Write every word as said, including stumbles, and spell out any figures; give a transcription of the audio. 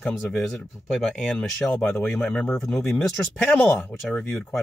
Comes to visit, played by Ann Michelle, by the way. You might remember her from the movie Mistress Pamela, which I reviewed quite